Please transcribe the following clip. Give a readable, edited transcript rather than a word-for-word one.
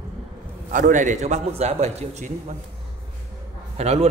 Đôi này để cho bác mức giá 7,9 triệu. Phải nói luôn.